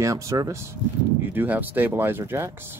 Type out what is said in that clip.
Amp service. You do have stabilizer jacks.